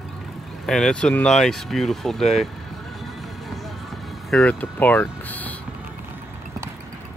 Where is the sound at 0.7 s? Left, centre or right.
Centre.